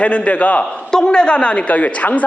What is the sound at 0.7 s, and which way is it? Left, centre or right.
A man's voice, centre.